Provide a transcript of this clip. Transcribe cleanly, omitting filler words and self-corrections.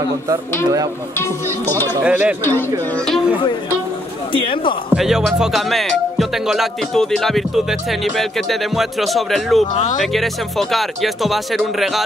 A contar un Él. ¡Tiempo! Yo, enfócame. Yo tengo la actitud y la virtud de este nivel que te demuestro sobre el loop. Me quieres enfocar y esto va a ser un regalo.